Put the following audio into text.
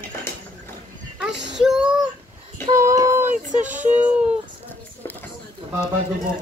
A shoe. Oh, it's a shoe. Mababa.